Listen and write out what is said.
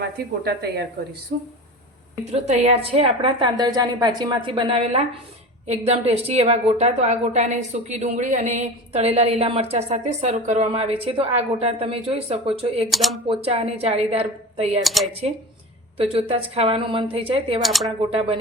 માંથી ગોટા તૈયાર કરીશું. મિત્રો, તૈયાર છે આપણા તાંદળજાની ભાજીમાંથી બનાવેલા એકદમ ટેસ્ટી એવા ગોટા. તો આ ગોટાને સૂકી ડુંગળી અને તળેલા લીલા મરચાં સાથે સર્વ કરવામાં આવે છે. તો આ ગોટા તમે જોઈ શકો છો, એકદમ પોચા અને જાળીદાર તૈયાર થાય છે. તો જોતાં જ ખાવાનું મન થઈ જાય તેવા આપણા ગોટા બને.